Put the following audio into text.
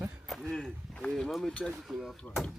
Mam itaci ituŋa apak.